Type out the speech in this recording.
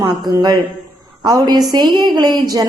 ஆக்குங்கள். அவருடைய செய்கைகளை.